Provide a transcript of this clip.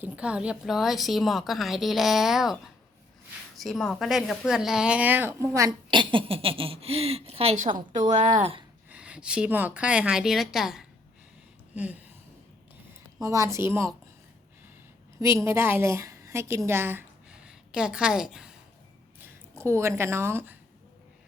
กินข้าวเรียบร้อย สีหมอกก็หายดีแล้ว สีหมอกก็เล่นกับเพื่อนแล้ว เมื่อวาน ไข้สองตัว สีหมอกไข้หายดีแล้วจ้ะ เมื่อวานสีหมอก วิ่งไม่ได้เลย ให้กินยา แก้ไข้ คู่กันกับน้อง